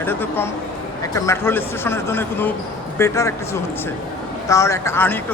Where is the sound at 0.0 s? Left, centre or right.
Centre.